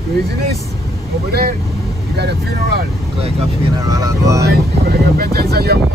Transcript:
You see this? Over there, you got a funeral. Like a funeral, boy. You better is a young